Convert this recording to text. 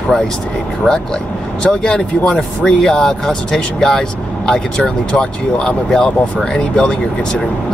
Priced incorrectly. So again, if you want a free consultation, guys, I can certainly talk to you. I'm available for any building you're considering.